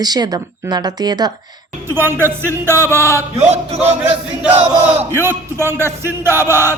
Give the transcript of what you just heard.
പ്രതിഷേധം നടത്തിയത്. യൂത്ത് കോൺഗ്രസ് സിന്ദാബാദ്. യൂത്ത് കോൺഗ്രസ് സിന്ദാബാദ്. യൂത്ത് കോൺഗ്രസ് സിന്ദാബാദ്.